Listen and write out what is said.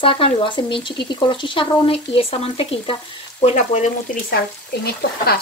Sacan, lo hacen bien chiquitico los chicharrones y esa mantequita pues la pueden utilizar en estos casos.